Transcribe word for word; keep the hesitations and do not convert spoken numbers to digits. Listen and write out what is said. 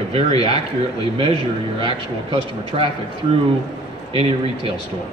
Very accurately measure your actual customer traffic through any retail store.